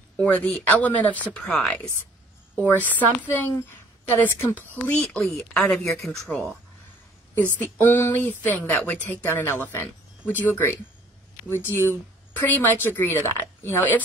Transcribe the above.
or the element of surprise or something that is completely out of your control is the only thing that would take down an elephant. Would you agree? Would you pretty much agree to that? You know, if